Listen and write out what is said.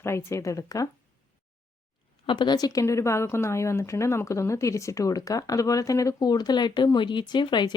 Fry ചെയ്തെടുക്കാം. അപ്പോൾ ഇതാ ചിക്കന്റെ ഒരു ഭാഗമൊക്കെ ഒന്നായി വന്നിട്ടുണ്ട്. നമുക്കിതൊന്ന് തിരിച്ചിട്ട് കൊടുക്കാം. അതുപോലെ തന്നെ ഇത് കൂടുതലായിട്ട് മൊരിയിച്ച് ഫ്രൈ.